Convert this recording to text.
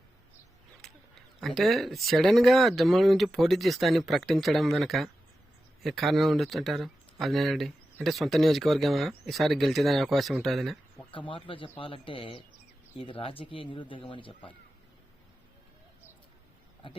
అంటే సడన్గా జమ్మల నుంచి పోటీ చేస్తానని ప్రకటించడం వెనక ఏ కారణం ఉండొచ్చు అంటారు ఆదినారాయణ రెడ్డి? అంటే సొంత నియోజకవర్గమా, ఈసారి గెలిచేదానికి అవకాశం ఉంటుందని? ఒక్క మాటలో చెప్పాలంటే ఇది రాజకీయ నిరుద్యోగం అని చెప్పాలి. అంటే.